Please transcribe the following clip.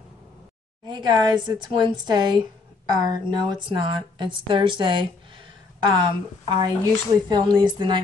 Hey guys, it's Wednesday. Or no, it's not. It's Thursday. I usually film these the night